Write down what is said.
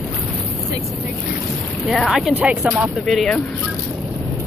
Take some pictures. Yeah, I can take some off the video.